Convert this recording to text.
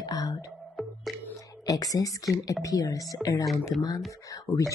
Out. Excess skin appears around the month, which